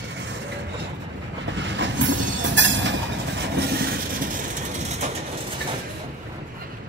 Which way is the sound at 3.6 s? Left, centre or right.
Right.